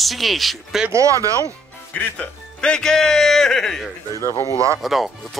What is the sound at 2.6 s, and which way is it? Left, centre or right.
Speech, centre.